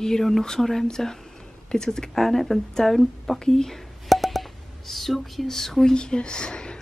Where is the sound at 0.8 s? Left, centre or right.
Centre.